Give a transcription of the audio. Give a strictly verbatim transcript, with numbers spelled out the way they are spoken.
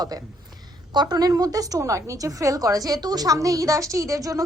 হবে কটনের মধ্যে স্টোন ওয়ার্ক, নিচে ফ্রেল করা। যেহেতু সামনে ঈদ আসছে, ঈদের জন্য।